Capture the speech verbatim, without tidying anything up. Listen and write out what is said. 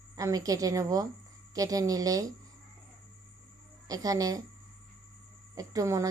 আমি কেটে নেব। কেটে নিলেই এখানে একটু মনো।